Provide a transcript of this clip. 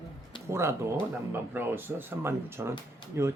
코라도 남반 브라우스 39,000원. 요.